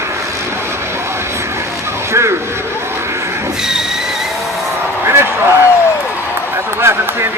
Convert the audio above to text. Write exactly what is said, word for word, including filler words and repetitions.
Two. Finish line. That's a lap in San